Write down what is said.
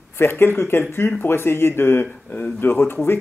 Faire quelques calculs pour essayer de retrouver.